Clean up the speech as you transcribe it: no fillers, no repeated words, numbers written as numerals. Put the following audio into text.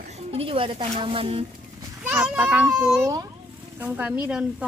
Ini juga ada tanaman apa, kangkung kami dan.